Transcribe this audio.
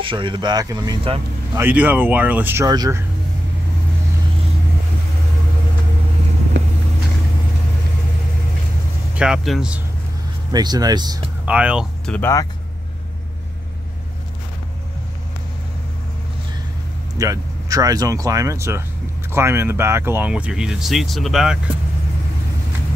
Show you the back in the meantime. You do have a wireless charger. Captain's makes a nice aisle to the back. You got tri-zone climate, so climate in the back along with your heated seats in the back.